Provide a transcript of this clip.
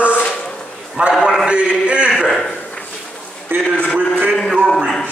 Might want to be anything. It is within your reach.